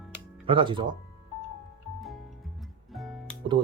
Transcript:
밝아지죠? 어두워.